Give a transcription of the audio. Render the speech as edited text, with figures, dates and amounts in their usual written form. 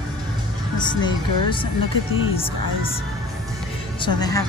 The sneakers. Look at these, guys. So they have